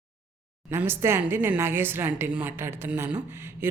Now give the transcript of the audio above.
నమస్తే అండి, నేను నాగేశ్వర ఆంటీని మాట్లాడుతున్నాను.